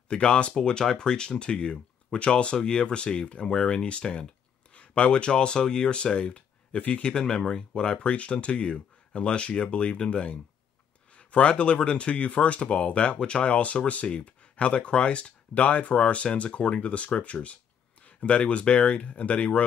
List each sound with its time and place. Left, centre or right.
0.1 s speech: left
8.1 s speech: left